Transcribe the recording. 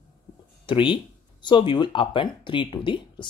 3. So we will append 3 to the result.